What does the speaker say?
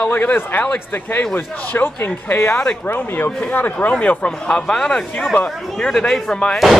Look at this. Alex Decay was choking Chaotic Romeo. Chaotic Romeo from Havana, Cuba, here today from Miami.